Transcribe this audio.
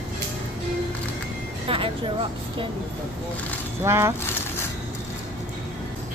Not at your rocks candy. Smile.